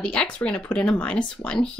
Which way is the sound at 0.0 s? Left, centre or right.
Centre.